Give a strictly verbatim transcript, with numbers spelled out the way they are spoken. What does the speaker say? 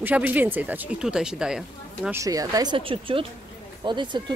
Musiałabyś więcej dać. I tutaj się daje. Na szyję. Daj sobie ciut, ciut. Podejdź sobie.